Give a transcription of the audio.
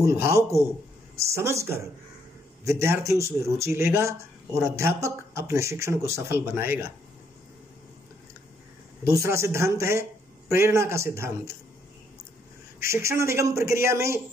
मूल भाव को समझकर विद्यार्थी उसमें रुचि लेगा और अध्यापक अपने शिक्षण को सफल बनाएगा। दूसरा सिद्धांत है प्रेरणा का सिद्धांत। शिक्षण अधिगम प्रक्रिया में।